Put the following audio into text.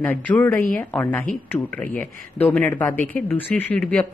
न जुड़ रही है और ना ही टूट रही है। 2 मिनट बाद देखिए दूसरी शीट भी।